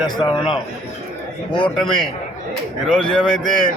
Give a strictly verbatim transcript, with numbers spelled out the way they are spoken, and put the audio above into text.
చేస్తా ఉన్నాం. కూటమి ఈరోజు ఏమైతే.